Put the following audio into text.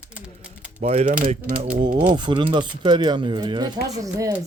Bayram ekmeği. Oo, fırında süper yanıyor ya. Ekmek hazır. He.